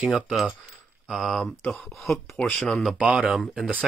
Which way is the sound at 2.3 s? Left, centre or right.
Left.